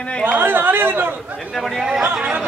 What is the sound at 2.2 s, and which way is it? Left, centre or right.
Speech, right.